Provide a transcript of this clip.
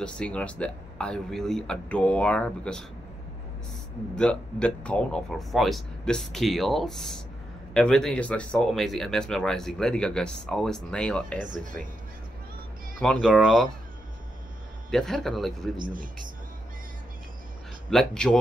The singers that I really adore because the tone of her voice, the skills, everything is just like so amazing and mesmerizing. Lady Gaga's always nail everything. Come on, girl. That hair kind of like really unique. Like.